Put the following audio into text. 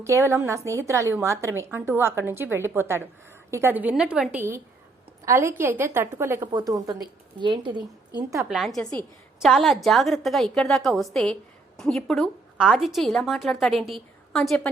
కేవలం నా స్నేహితురాలివి మాత్రమే అంటూ అక్కడి నుంచి వెళ్ళిపోతాడు. ఇక అది విన్నటువంటి అలేఖ్య అయితే తట్టుకోలేకపోతూ ఉంటుంది. ఏంటిది ఇంత ప్లాన్ చేసి చాలా జాగ్రత్తగా ఇక్కడి దాకా వస్తే ఇప్పుడు ఆదిత్య ఇలా మాట్లాడతాడేంటి అని చెప్పని.